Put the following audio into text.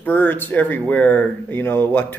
Birds everywhere, you know,